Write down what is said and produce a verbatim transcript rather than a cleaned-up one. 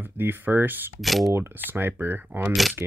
The first gold sniper on this game.